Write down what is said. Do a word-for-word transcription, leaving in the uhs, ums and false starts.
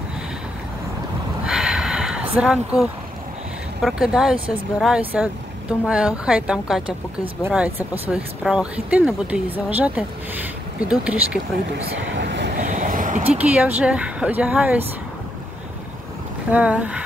Зранку прокидаюся, збираюся, думаю, хай там Катя поки збирається по своїх справах йти, не буду їй заважати, піду трішки пройдусь. І тільки я вже одягаюсь, е,